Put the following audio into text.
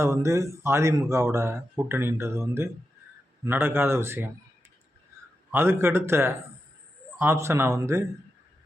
வந்து அதிமுகவோட கூட்டணின்றது வந்து நடக்காத விஷயம். அதுக்கடுத்த ஆப்ஷனாக வந்து.